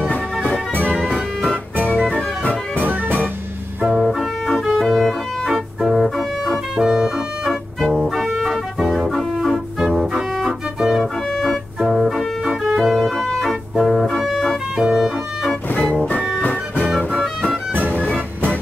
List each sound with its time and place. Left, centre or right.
0.9 s music: centre
2.8 s music: right
3.8 s music: centre
4.1 s music: centre
4.8 s organ: centre
5.8 s music: centre
6.0 s music: centre
6.8 s music: centre
10.3 s organ: centre
12.4 s music: centre
12.8 s organ: centre
14.8 s music: centre